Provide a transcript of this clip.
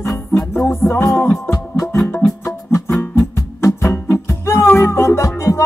A new song. Glory from the King.